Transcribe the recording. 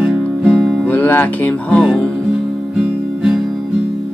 Well, I came home.